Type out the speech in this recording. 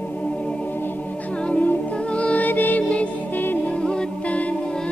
ᱟᱢ ᱛᱚᱨᱮ ᱢᱮᱥᱮ ᱛᱟᱞᱟ᱾